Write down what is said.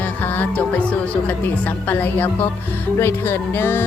นะคะ จงไปสู่สุคติสัมปรายภพด้วยเทินเนอ